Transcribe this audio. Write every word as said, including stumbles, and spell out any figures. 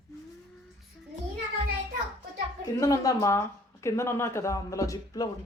నేను ఆ రోజు అయితే ఒక్కటి. కిందనుందమ్మా, కిందనున్నా కదా, అందులో జిప్లో.